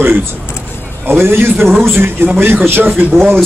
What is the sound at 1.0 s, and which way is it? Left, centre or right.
A man's voice, right.